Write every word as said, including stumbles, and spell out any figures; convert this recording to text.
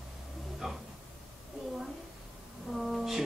다음. 어.